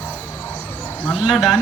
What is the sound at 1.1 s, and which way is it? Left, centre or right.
Speech, centre.